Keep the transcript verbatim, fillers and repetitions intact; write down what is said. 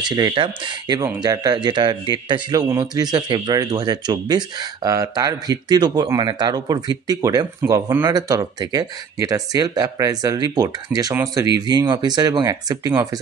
ছিল এটা এবং যেটা যেটা ডেটটা ছিল উনত্রিশে ফেব্রুয়ারি দু হাজার চব্বিশ, তার ভিত্তির ওপর মানে তার উপর ভিত্তি করে গভর্নরের তরফ থেকে যেটা self appraisal report, যে সমস্ত রিভিউইং অফিসার এবং অ্যাকসেপ্টিং অফিসার।